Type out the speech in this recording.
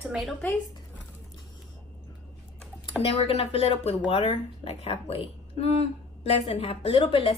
Tomato paste. And then we're gonna fill it up with water, like halfway. No, less than half, a little bit less.